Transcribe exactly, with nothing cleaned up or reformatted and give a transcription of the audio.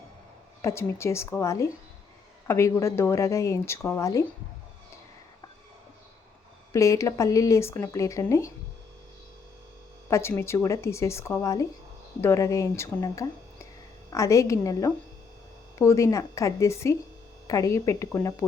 పచ్చిమిర్చి వేసుకోవాలి. అవి కూడా దోరగా వేయించుకోవాలి. ప్లేట్ల పల్లీలు వేసుకున్న ప్లేట్లని పచ్చిమిర్చి కూడా తీసేసుకోవాలి. దోరగా వేయించుకున్నాక అదే గిన్నెలో పుదీనా కట్ చేసి కడిగి పెట్టుకున్న.